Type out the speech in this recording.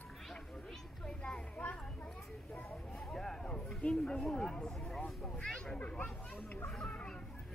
In the woods.